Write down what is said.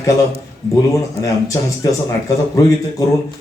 नाटकाला बोलवून आणि आमच्या हस्ते असा नाटकाचा प्रयोग इथे करून.